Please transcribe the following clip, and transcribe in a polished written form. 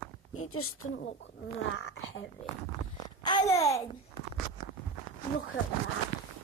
It just doesn't look that heavy. And then, look at that.